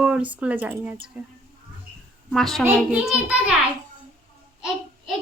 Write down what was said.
ওর স্কুলে যায়নি আজকে, মার সঙ্গে গিয়েছে। যায়।